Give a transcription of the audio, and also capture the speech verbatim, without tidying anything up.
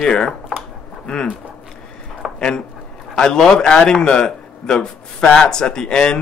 Here. Mm. And I love adding the, the fats at the end.